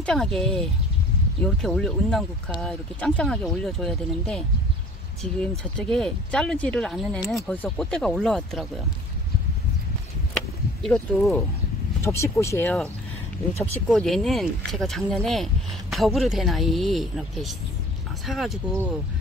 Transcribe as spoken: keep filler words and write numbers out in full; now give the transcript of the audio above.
짱짱하게 이렇게 올려, 운남국화 이렇게 짱짱하게 올려줘야 되는데 지금 저쪽에 자르지를 않는 애는 벌써 꽃대가 올라왔더라고요. 이것도 접시꽃이에요. 이 접시꽃 얘는 제가 작년에 겹으로 된 아이 이렇게 사가지고.